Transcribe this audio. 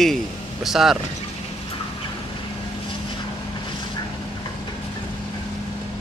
Besar.